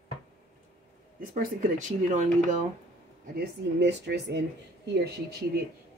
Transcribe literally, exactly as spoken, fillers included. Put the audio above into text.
This person could have cheated on you, though. I just see mistress and he or she cheated.